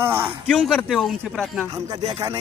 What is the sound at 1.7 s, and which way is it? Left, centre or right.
Speech, centre.